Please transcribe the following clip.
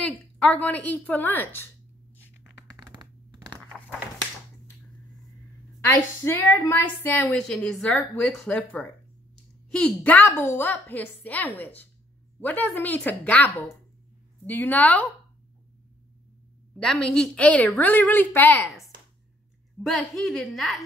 Are going to eat for lunch. I shared my sandwich and dessert with Clifford. He gobbled up his sandwich. What does it mean to gobble? Do you know? That means he ate it really, really fast. But he did not